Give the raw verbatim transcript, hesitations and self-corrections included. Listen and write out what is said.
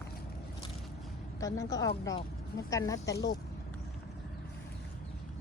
ตอนนั้นก็ออกดอกเหมือนกันนะแต่ลูก